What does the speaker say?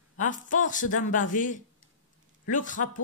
À force d'en baver, le crapaud.